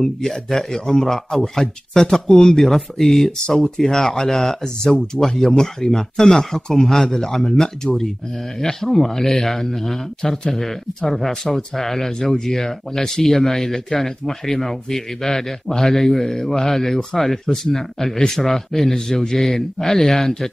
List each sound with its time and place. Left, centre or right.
0.0 s speech: centre
2.6 s speech: centre
3.6 s speech: centre